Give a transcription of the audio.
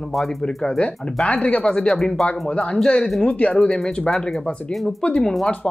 பாதிப்பு இருக்காது. And battery capacity அப்படின்னு பார்க்கும்போது 5160 mAh battery capacity, 33 watts.